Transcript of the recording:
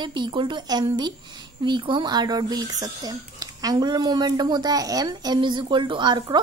P equal to mv, V को हम R dot B लिख सकते हैं। एंगुलर मोमेंटम होता है m, m is equal to r cross।